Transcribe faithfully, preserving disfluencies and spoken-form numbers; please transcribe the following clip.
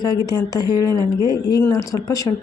ಹೇಗಾಗಿದೆ ಅಂತ ಹೇಳಿ ನನಗೆ. ಈಗ ನಾನು ಸ್ವಲ್ಪ ಶುಂಠಿ.